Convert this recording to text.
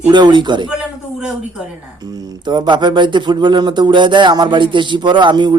উড়াউড়ি করে। ফুটবলের মতো উড়াউড়ি করে না। তোমার বাপের বাড়িতে ফুটবলের মতো উড়াই দেয়, আমার বাড়িতে এসে পড়ো আমি।